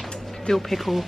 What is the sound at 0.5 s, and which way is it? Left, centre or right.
Speech, centre.